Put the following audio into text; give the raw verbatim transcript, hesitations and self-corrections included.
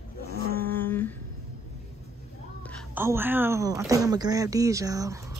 Um, oh wow, I think I'm gonna grab these, y'all.